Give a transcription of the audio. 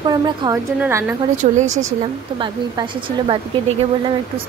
তারপর আমরা খাওয়ার জন্য রান্নাঘরে চলে এসেছিলাম। তো বাপির পাশে ছিল, বাপিকে ডেকে বললাম একটু।